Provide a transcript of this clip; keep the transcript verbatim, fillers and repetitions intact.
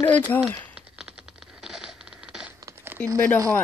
ได้ใช่ กินไม่ได้